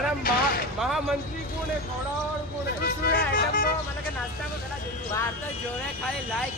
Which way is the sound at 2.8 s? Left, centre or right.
Left.